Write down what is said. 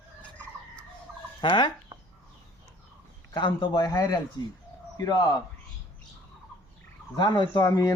হ্যাঁ। কাম তো ভাই হাইরালছি। কিরা? জানোই তো আমি।